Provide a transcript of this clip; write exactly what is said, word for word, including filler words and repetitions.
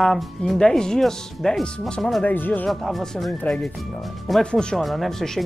E em dez dias, dez, uma semana, dez dias já estava sendo entregue aqui, galera. Como é que funciona, né? Você chega